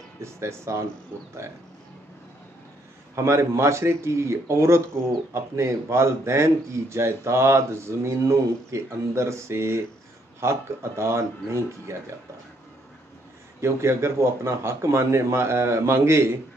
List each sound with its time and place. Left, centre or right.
0.2 s speech: right
3.2 s speech: right
13.6 s speech: right